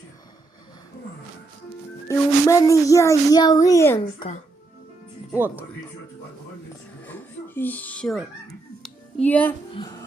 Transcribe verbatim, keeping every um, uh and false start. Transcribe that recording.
І у мене є ялинка. От. І все. Я.